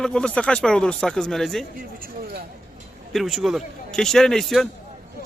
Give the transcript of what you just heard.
Olursa kaç para olur sakız melezi? 1,5 olur abi. 1,5 olur. Keçilere ne istiyorsun?